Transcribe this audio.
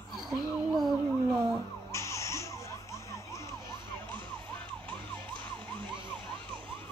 Allah Allah.